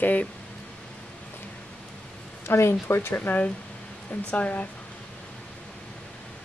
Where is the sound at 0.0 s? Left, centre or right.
Left.